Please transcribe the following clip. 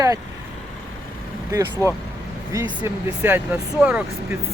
Дишло 80 на 40 з.